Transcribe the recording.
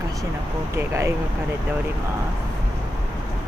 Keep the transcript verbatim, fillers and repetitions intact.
昔の光景が描かれております。